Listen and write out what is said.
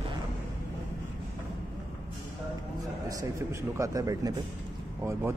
इस साइड से कुछ लुक आता है बैठने पे और बहुत।